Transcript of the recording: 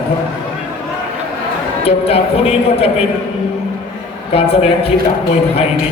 ครับ จบจากคู่นี้ก็จะเป็นการแสดงคีตะมวยไทยใน